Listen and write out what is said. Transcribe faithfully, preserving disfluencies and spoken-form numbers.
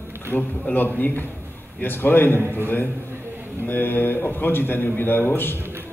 Klub Lotnik jest kolejnym, który obchodzi ten jubileusz.